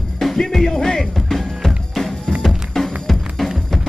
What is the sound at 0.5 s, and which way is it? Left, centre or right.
Music, centre.